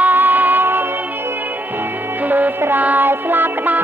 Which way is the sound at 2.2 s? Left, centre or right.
Right.